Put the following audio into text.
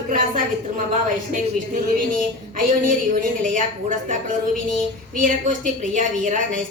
గ్రాస విత్రుమభ వైష్ణవి విష్ణు రూపిణి అయోనిర్ యోని నిలయ కూడస్థ కులరూపిణి వీరగోష్ఠి ప్రియ వీర.